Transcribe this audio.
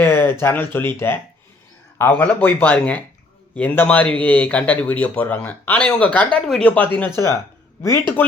Channel சொல்லிட்டேன். அவங்கெல்லாம் போய் பாருங்கள் எந்த மாதிரி கண்டென்ட் வீடியோ போடுறாங்க. ஆனால் இவங்க கண்டென்ட் வீடியோ பார்த்தீங்கன்னு வச்சுக்கோ, வீட்டுக்குள்ளே.